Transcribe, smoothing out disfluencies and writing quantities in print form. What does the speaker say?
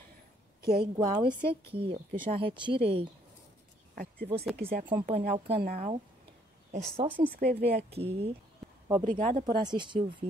Que é igual esse aqui, ó, que eu já retirei. Aqui, se você quiser acompanhar o canal, é só se inscrever aqui. Obrigada por assistir o vídeo.